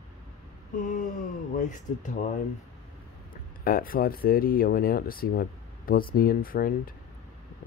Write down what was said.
Oh, wasted time. At 5:30, I went out to see my Bosnian friend.